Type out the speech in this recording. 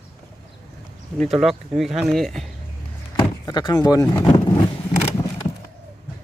มีตัวล็อกมีข้างนี้ แล้วก็ข้างบน